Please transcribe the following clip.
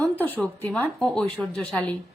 অত্যন্ত শক্তিমান ও ঐশ্বর্যশালী।